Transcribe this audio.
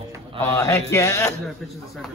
Oh, heck yeah.